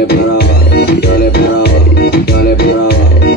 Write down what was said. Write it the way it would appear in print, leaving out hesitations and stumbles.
Para abajo, dale para abajo, dale para abajo.